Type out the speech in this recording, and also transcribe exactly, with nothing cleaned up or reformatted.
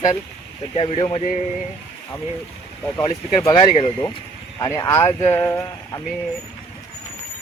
तर त्या व्हिडिओमध्ये आम्ही ट्रॉली स्पीकर बघायला गेलो होतो आणि आज अ, आम्ही.